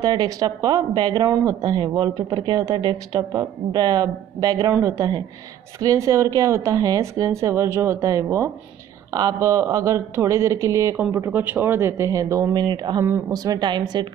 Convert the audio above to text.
है? डेस्कटॉप का बैकग्राउंड होता है। वॉलपेपर क्या होता है? डेस्कटॉप का बैकग्राउंड होता है। स्क्रीन सेवर क्या होता है? स्क्रीन सेवर जो होता है वो आप अगर थोड़ी देर के लिए कंप्यूटर को छोड़ देते हैं, 2 मिनट, हम उसमें टाइम सेट।